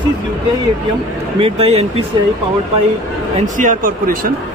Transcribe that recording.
This is UPI ATM made by NPCI, powered by NCR Corporation.